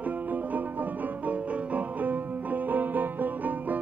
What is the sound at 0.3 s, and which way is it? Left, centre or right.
Music, right.